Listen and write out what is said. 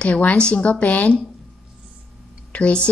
提完成个边，推。